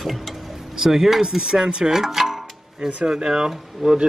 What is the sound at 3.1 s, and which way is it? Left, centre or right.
Speech, right.